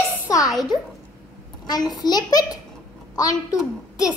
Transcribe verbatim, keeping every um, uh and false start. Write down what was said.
Side and flip it onto this.